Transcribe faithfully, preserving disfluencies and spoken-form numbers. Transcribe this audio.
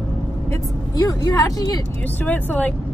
It's, you, you have to get used to it, so like,